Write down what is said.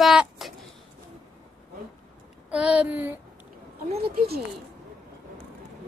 Back. Another Pidgey.